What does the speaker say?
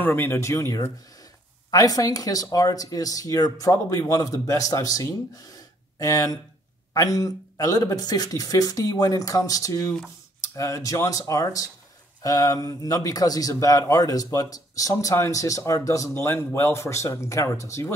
Romita Jr. I think his art is here probably one of the best I've seen. And I'm a little bit 50-50 when it comes to John's art. Not because he's a bad artist, but sometimes his art doesn't lend well for certain characters. He